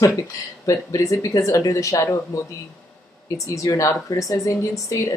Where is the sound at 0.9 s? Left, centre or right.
Left.